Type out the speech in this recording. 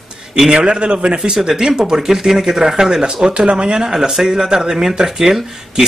Y ni hablar de los beneficios de tiempo, porque él tiene que trabajar de las 8 de la mañana a las 6 de la tarde, mientras que él